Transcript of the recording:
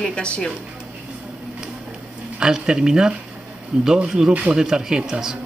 Al terminar dos grupos de tarjetas.